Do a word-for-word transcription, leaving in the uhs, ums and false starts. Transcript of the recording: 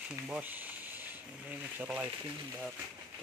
Bos, ini mixer lighting.